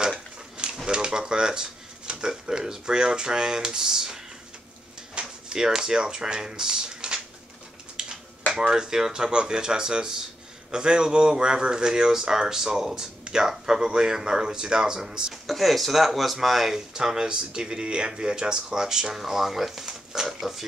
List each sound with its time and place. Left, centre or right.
0.8 s speech: centre
5.2 s a sound: right
5.5 s speech: centre
8.0 s a sound: centre
8.5 s speech: centre
15.4 s speech: centre